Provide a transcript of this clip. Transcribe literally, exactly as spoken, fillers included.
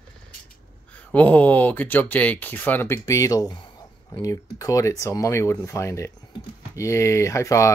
Whoa, good job, Jake. You found a big beetle and you caught it so Mommy wouldn't find it. Yay, high five.